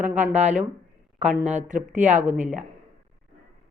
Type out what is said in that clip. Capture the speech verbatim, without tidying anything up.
കണ്ടാലും കണ്ണ് തൃപ്തിയാകുന്നില്ല.